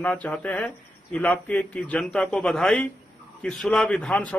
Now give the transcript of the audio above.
चाहते हैं। इलाके की जनता को बधाई कि सुलह विधानसभा।